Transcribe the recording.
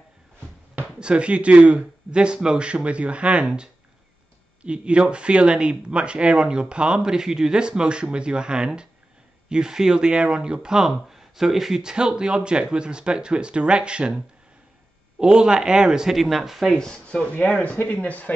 So if you do this motion with your hand, you don't feel any much air on your palm, but if you do this motion with your hand, you feel the air on your palm. So if you tilt the object with respect to its direction, all that air is hitting that face. So the air is hitting this face.